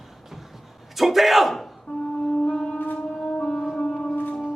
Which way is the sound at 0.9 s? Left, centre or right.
Centre.